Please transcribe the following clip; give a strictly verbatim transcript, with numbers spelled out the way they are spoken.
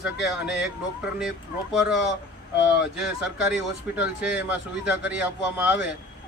શકે અને એક ડૉક્ટરની પ્રોપર જે સરકારી હોસ્પિટલ છે એમાં સુવિધા કરી આપવામાં આવે.